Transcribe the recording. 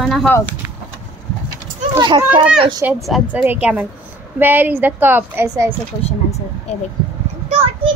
Hug. क्या क्या question answer है, क्या man, where is the cup, ऐसा ऐसा क्वेश्चन आंसर। ये देखो।